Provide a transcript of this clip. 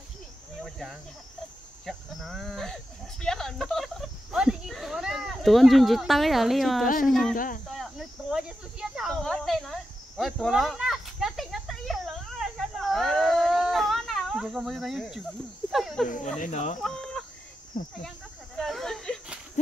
Tuav ntsug ntsis taw yam li os.